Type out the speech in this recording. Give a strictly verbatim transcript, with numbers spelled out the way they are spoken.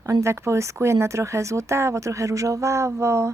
On tak połyskuje na trochę złotawo, trochę różowawo.